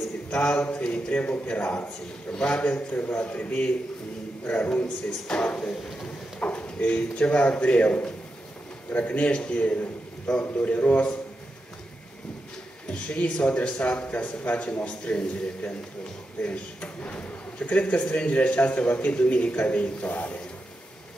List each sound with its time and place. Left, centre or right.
0.3 s a man's voice: left
2.3 s a man's voice: centre
2.6 s a man's voice: left
12.9 s a man's voice: left